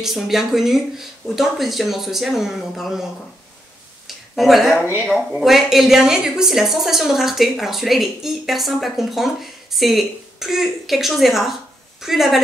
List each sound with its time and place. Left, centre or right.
0.0 s a woman's voice: centre
4.1 s a woman's voice: centre